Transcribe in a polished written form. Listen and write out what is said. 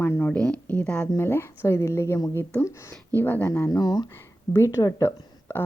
ಮಾಡಿ ನೋಡಿ. ಇದಾದಮೇಲೆ ಸೊ ಇದು ಇಲ್ಲಿಗೆ ಮುಗೀತು. ಇವಾಗ ನಾನು ಬೀಟ್ರೋಟ್.